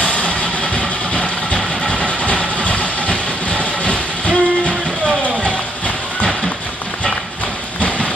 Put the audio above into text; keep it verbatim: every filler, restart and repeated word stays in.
(no speech)